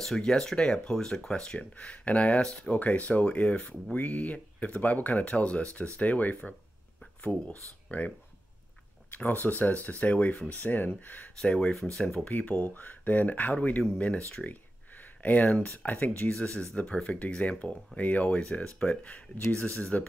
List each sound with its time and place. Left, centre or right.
0.0 s speech: centre
2.4 s speech: centre
2.8 s speech: left
7.9 s speech: left
9.1 s speech: left
11.4 s speech: centre
12.3 s speech: left
16.3 s speech: centre
18.4 s speech: centre
18.8 s speech: left